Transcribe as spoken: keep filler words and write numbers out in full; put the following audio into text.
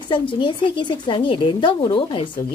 색상 중에 세 개 색상이 랜덤으로 발송이.